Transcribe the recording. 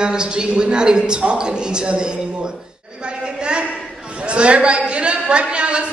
Down the street, we're not even talking to each other anymore. Everybody get that? So everybody get up right now. Let's